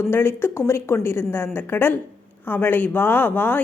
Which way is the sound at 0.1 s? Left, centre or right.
Centre.